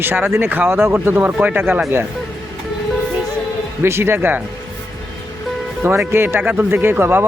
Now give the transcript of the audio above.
সারাদিনে খাওয়া দাওয়া করতে তোমার কয় টাকা লাগে? বেশি টাকা। তোমার কে টাকা তুলতে কে কয়? বাবা?